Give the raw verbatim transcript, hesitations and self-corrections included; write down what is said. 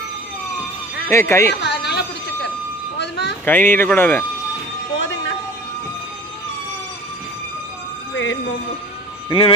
ஏய் கை நல்லா பிடிச்சிக்க. போதுமா? கை நீட்டக்கூடாது. போதுங்கண்ணா. வேணுமாமா? இன்னும்.